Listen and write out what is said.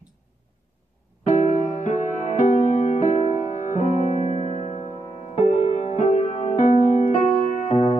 (no speech)